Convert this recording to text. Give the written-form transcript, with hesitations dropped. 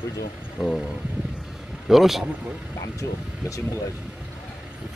그죠. 여럿이. 남을걸? 남죠. 며칠 먹어야지.